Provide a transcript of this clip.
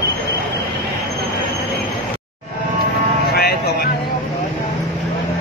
ใครส่ง